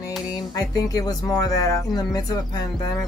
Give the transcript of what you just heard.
I think it was more that in the midst of a pandemic,